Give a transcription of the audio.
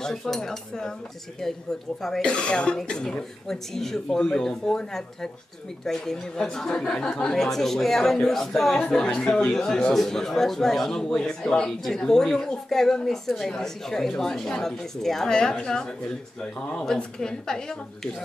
Schon vorher sehr. Dass ich irgendwo drauf habe, ich gerne nichts gibt. Und sie ist schon voll davon und hat mit bei dem übernachtet. Jetzt ist er ein Nussdorf. Was weiß ich, die Wohnung aufgeben müssen, weil das ist ja immer das Theater. Ja, klar. Und das Kind bei ihr?